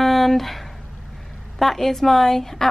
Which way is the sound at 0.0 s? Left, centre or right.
Centre.